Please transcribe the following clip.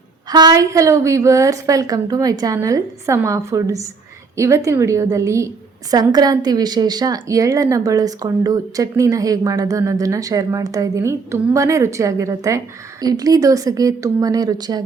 Hi, hello viewers, welcome to my channel Sama Foods. ಇವತ್ತಿನ ವಿಡಿಯೋದಲ್ಲಿ ಸಂಕ್ರಾಂತಿ ವಿಶೇಷ ಎಳ್ಳನ್ನು ಬಳಸ್ಕೊಂಡು ಚಟ್ನಿನ ಹೇಗೆ ಮಾಡೋದು ಅನ್ನೋದನ್ನು ಶೇರ್ ಮಾಡ್ತಾ ಇದ್ದೀನಿ. ತುಂಬಾ ರುಚಿಯಾಗಿರುತ್ತೆ. ಇಡ್ಲಿ ದೋಸೆಗೆ ತುಂಬಾ ರುಚಿಯಾಗಿ.